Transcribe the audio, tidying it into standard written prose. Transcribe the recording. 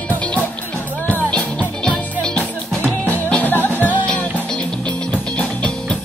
The monkey run and watch them disappear without love.